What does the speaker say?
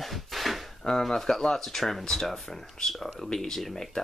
I've got lots of trim and stuff, and so it'll be easy to make that.